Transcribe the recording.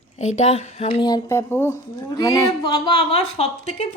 এটা আমি আর প্যাপু, মানে বাবা, আমার সব থেকে।